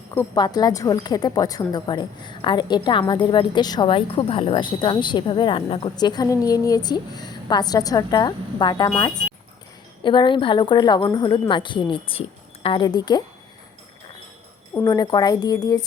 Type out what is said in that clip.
খুব পাতলা ঝোল খেতে পছন্দ করে, আর এটা আমাদের বাড়িতে সবাই খুব ভালোবাসে, তো আমি সেভাবে রান্না করছি। এখানে নিয়ে নিয়েছি 5টা 6টা বাটা মাছ। এবার আমি ভালো করে লবণ হলুদ মাখিয়ে নিচ্ছি। আর এদিকে উনুনে কড়াই দিয়ে দিয়েছি।